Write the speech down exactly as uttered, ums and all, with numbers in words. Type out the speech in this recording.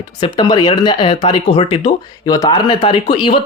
September ಎರಡನೇ ತಾರೀಕು ಹೊರಟಿದ್ದು, ಇವತ್ತು ಆರನೇ ತಾರೀಕು. ಇವತ್ತು.